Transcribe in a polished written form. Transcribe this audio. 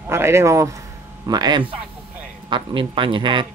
អត់អីទេបងមកអែមអត់មានបញ្ហា។